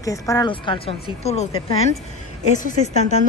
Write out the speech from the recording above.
Que es para los calzoncitos, los de pants. Esos están dando.